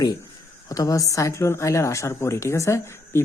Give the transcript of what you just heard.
অথবা সাইক্লোন আইলার আসার পরে, ঠিক আছে।